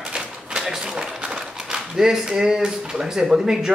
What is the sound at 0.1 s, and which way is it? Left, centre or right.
Speech, centre.